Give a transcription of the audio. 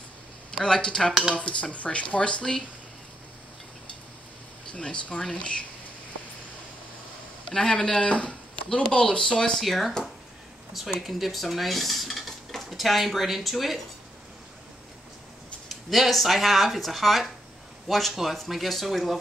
I like to top it off with some fresh parsley. It's a nice garnish. And I have a little bowl of sauce here. This way you can dip some nice Italian bread into it. This I have, it's a hot washcloth. My guests always love